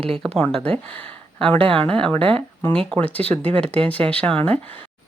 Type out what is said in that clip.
പോകേണ്ടത്. അവിടെ മുങ്ങിക്കുളിച്ച് ശുദ്ധി വരുത്തിയതിന് ശേഷമാണ്.